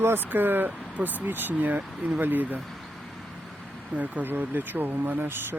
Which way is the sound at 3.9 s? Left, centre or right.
Right.